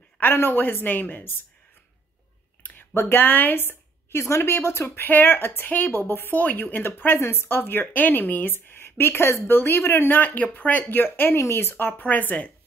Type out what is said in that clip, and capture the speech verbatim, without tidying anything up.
I don't know what his name is. But guys, he's gonna be able to prepare a table before you in the presence of your enemies, because believe it or not, your pre- your enemies are present.